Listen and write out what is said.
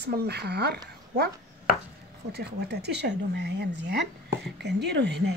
من الحار هو خوتي خواتاتي شاهدوا معايا مزيان. كنديروه هنا.